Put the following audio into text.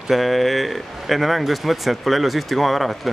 Enne mängu just mõtlesin, et pole elus ühtegi oma väravat.